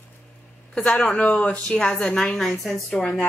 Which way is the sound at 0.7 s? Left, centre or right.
Centre.